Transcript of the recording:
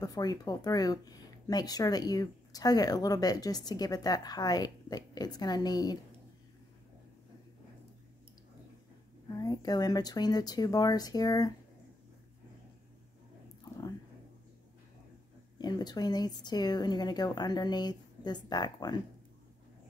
Before you pull through, make sure that you tug it a little bit just to give it that height that it's going to need. All right, go in between the two bars here. Hold on. In between these two, and you're going to go underneath this back one.